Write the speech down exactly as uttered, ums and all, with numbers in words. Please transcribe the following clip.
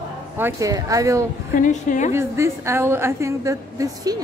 Okay, I will finish here. With this, I will, I think that this finish.